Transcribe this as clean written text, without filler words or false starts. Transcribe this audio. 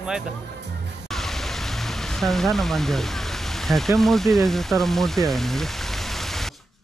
सानो सानो मान्छेहरू ठ्याक्कै मूर्ति रहेछ, तर मूर्ति होइन कि।